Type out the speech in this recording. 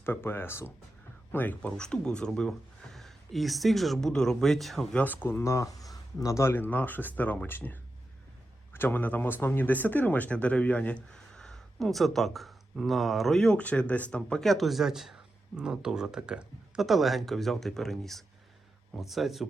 ППСу. Ну, я їх пару штук був зробив. І з цих же ж буду робити обв'язку надалі на шестирамочні. Хоча в мене там основні десятирамочні дерев'яні. Ну, це так, на ройок чи десь там пакет взяти. Ну, то вже таке. Та легенько взяв та й переніс. Оце цю.